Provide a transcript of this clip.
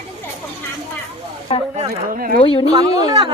หนูอยู่นี่